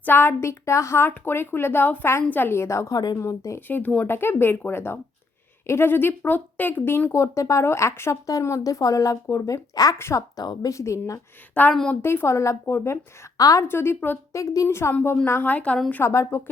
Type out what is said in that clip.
চারদিকটা হাট করে খুলে দাও, ফ্যান চালিয়ে দাও ঘরের মধ্যে, সেই ধোঁয়াটাকে বের করে দাও। এটা যদি প্রত্যেক দিন করতে পারো, এক সপ্তাহের মধ্যে ফললাভ করবে। এক সপ্তাহ, বেশি দিন না, তার মধ্যেই ফললাভ করবে। আর যদি প্রত্যেক দিন সম্ভব না হয়, কারণ সবার পক্ষে।